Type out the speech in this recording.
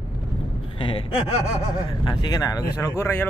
Así que nada, lo que se le ocurra ya lo